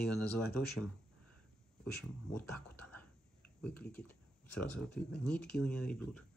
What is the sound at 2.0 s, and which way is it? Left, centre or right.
Speech, centre.